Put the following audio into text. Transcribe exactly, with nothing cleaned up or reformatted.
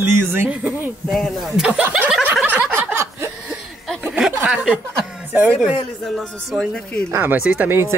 Lisa, hein? Né, não. Você sempre realizando nossos sonhos, né, filho? Ah, mas vocês também.